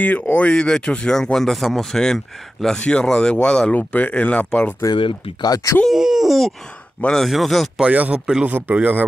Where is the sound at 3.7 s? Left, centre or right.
Left.